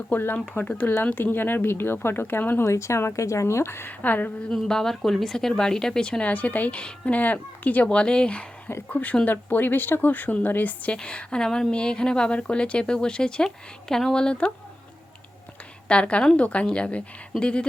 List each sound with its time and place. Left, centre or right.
0.1 s speech: left
1.2 s speech: left
2.6 s speech: left
3.8 s speech: left
4.5 s speech: centre; by 6.7 s left
6.7 s speech: left
7.9 s speech: centre; by 10.9 s left
10.9 s speech: left
15.9 s speech: left